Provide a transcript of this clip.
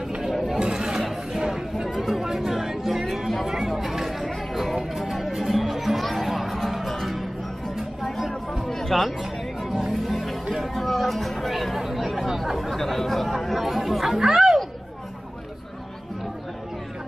John?